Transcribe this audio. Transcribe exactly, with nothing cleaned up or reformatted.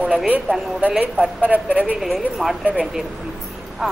போலவே தன் உடலை பற்பல பிறவிகளில் மாற்ற வேண்டியிருக்கும்.